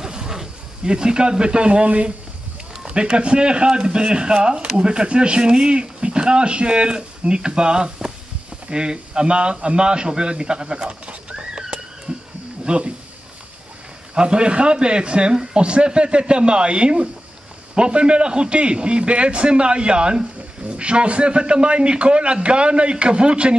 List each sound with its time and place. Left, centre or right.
0.0 s snake: centre
2.8 s a man's voice: right
12.1 s roaring cats: right
12.6 s speech: right
14.1 s speech: right